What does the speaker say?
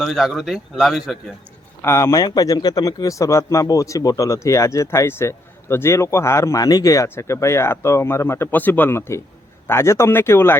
નવી જાગૃતિ લાવી શકીએ. મયંકભાઈ, જેમ કે તમે કહ્યું કે શરૂઆતમાં બહુ ઓછી બોટલ હતી, આજે થાય છે, તો જે લોકો હાર માની ગયા છે કે ભાઈ, આ તો અમારા માટે પોસિબલ નથી, તો આજે તમને કેવું લાગે?